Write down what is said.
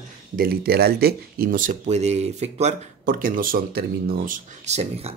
Del literal D y no se puede efectuar porque no son términos semejantes.